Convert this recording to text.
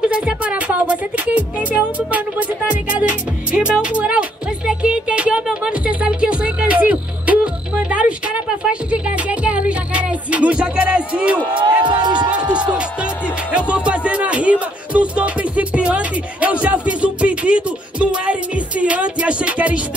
Você para pau, você tem que entender, meu mano, você tá ligado, rima é o mural. Você tem que entender, meu mano, você sabe que eu sou encanzinho. Mandaram os caras pra faixa de gás e é guerra no Jacarezinho. No Jacarezinho, é vários mortos constantes. Eu vou fazer na rima, não sou principiante. Eu já fiz um pedido, não era iniciante. Achei que era